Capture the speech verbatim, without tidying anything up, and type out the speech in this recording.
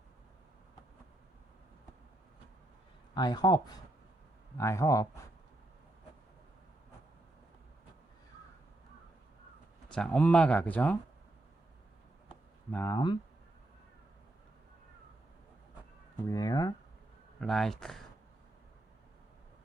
I hope, I hope. 자, 엄마가, 그죠? Mom will like.